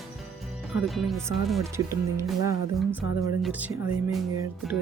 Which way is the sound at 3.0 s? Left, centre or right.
Left.